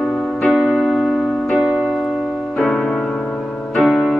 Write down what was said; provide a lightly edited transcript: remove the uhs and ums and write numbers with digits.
(no speech)